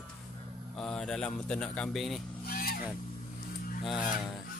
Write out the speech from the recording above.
Dalam menternak kambing ni kan.